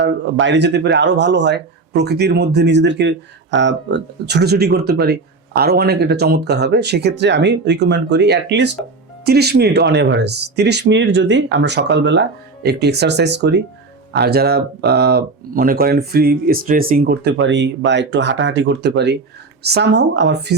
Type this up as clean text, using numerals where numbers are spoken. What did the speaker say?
বাইরে যেতে পারি আরও ভালো হয়, প্রকৃতির মধ্যে নিজেদেরকে ছুটোছুটি করতে পারি, আরও অনেক এটা চমৎকার হবে। সেক্ষেত্রে আমি রিকমেন্ড করি at least 30 minute on average, 30 minute যদি আমরা সকালবেলা একটু এক্সারসাইজ করি, আর যারা মনে করেন ফ্রি স্ট্রেচিং করতে পারি বা একটু হাঁটাহাঁটি করতে পারি, সামহাউ আমার।